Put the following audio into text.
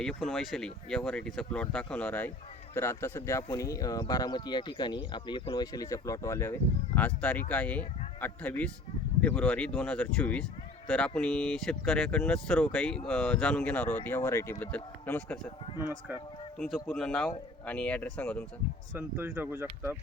F1 Vaishali या व्हरायटीचा plot दाखवणार आहे. तर आता सध्या आपण बारामती या ठिकाणी आपल्या F1 वैशालीच्या प्लॉटवर आले आहे. आज तारीख आहे 28 फेब्रुवारी 2024. तर आपण शेतकऱ्याकडनंच सर्व काही जाणून घेणार आहोत या व्हरायटीबद्दल. नमस्कार सर. नमस्कार. तुमचं पूर्ण नाव आणि ॲड्रेस सांगा तुमचा. संतोष रघु जगताप.